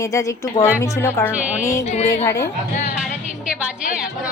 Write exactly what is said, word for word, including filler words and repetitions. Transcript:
মেজাজ একটু গরমই ছিল, কারণ অনেক ঘুরে ঘাড়ে। সাড়ে তিনটে বাজে এখন।